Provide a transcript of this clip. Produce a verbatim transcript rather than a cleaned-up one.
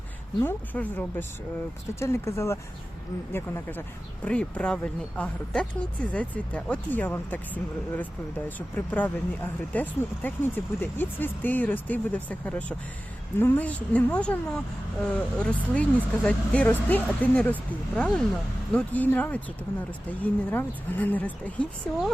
Ну, що ж зробиш? Е, Постачальник казала, м, як вона каже, при правильній агротехніці зацвіте. От і я вам так всім розповідаю, що при правильній агротехніці буде і цвісти, і рости, і буде все хорошо. Ну ми ж не можемо е, рослині сказати: "Ти рости, а ти не рости", правильно? Ну от їй нравится, то вона росте, їй не нравится, вона не росте. І все.